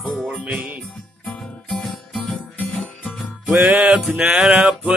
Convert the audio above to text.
For me. Well, tonight I'll play.